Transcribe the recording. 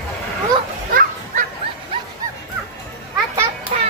お、当たった。